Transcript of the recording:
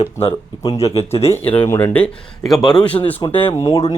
చెప్తున్నారు. ఈ పుంజు యొక్క ఎత్తిది 23 అండి. ఇక బరువు విషయం తీసుకుంటే 3